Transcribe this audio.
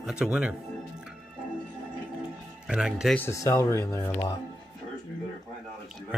That's a winner. And I can taste the celery in there a lot. First, we better find out if she